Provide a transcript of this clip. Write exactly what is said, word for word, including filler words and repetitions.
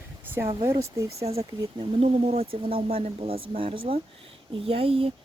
Вся виросте і вся заквітне. В минулому році вона у мене була змерзла, і я її